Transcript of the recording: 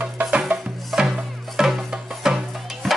(no speech)